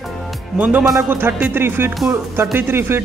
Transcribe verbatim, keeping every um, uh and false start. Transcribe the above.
ముందు మనకు thirty three ఫీట్కు thirty three feet.